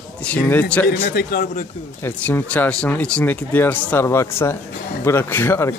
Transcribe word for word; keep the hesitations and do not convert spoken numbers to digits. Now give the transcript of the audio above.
Şimdi Yerine, yerine tekrar bırakıyoruz. Evet, şimdi çarşının içindeki diğer Starbucks'a bırakıyor.